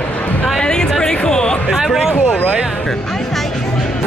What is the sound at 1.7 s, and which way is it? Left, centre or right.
Speech, centre.